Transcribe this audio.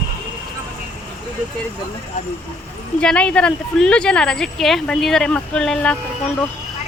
ಜನ ಇದ್ದಾರಂತೆ, ಫುಲ್ಲು ಜನ ರಜಕ್ಕೆ ಬಂದಿದ್ದಾರೆ ಮಕ್ಕಳನ್ನೆಲ್ಲ ಕರ್ಕೊಂಡು.